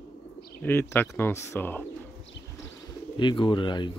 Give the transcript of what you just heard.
I tak non stop. I góra, i